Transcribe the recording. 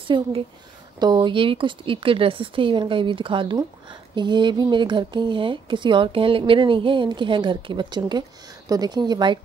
से होंगे। तो ये भी कुछ ईद के ड्रेसेस थे, ये मैंने कहा ये भी दिखा दूँ। ये भी मेरे घर के ही हैं, किसी और के हैं, मेरे नहीं हैं, यानी कि हैं घर के बच्चों के। तो देखें ये वाइट।